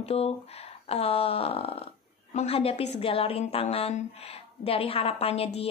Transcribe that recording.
Untuk menghadapi segala rintangan dari harapannya dia.